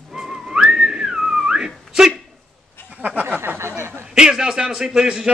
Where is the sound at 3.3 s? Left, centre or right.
Right.